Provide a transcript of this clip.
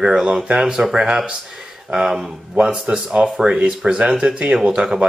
Very long time. So perhaps once this offer is presented to you, we'll talk about